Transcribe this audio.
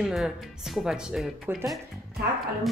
Musimy skuwać płytę. Tak, ale.